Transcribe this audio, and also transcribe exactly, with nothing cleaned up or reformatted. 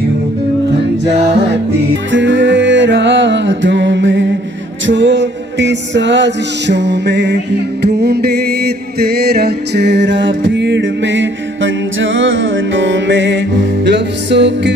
थम जाती। रातों में छोटी साजिशों में ढूंढी तेरा चेहरा भीड़ में अनजानों में लफ्जों के।